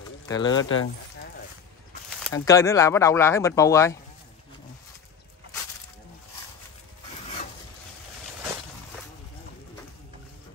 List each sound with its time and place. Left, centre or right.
0.3 s speech: centre
0.6 s speech: left
2.3 s speech: centre